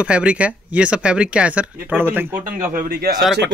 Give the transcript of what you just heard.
Fabric है, ये सब फैब्रिक क्या है सर, थोड़ा बताएंगे? कॉटन का फैब्रिक है, अच्छी।